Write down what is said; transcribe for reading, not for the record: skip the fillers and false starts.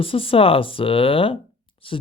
Isı sahası.